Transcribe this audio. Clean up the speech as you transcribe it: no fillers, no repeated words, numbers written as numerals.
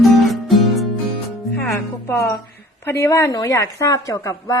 ค่ะครูปอ พอดีว่าหนูอยากทราบเกี่ยวกับว่